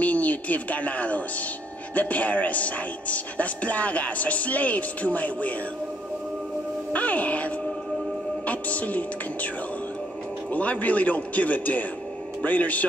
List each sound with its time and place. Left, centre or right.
0.0 s speech: left
6.9 s speech: left
10.5 s speech: left